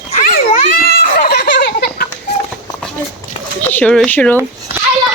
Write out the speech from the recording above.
শুরু শুরু।